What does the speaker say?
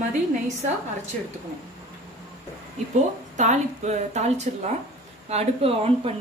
மாதிரி நைஸாக அரைச்சி எடுத்துக்கணும். இப்போது தாளிச்சிடலாம். அடுப்பை ஆன் பண்ணி.